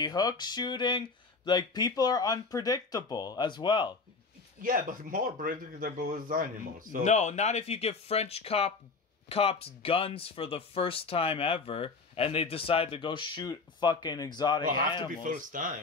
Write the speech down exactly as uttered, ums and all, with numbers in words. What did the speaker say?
Hook shooting. Like, people are unpredictable as well. Yeah, but more predictable is animals. So. No, not if you give French cop cops guns for the first time ever, and they decide to go shoot fucking exotic Well, have to be animals. first time.